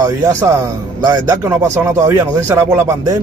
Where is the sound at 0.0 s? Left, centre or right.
Centre.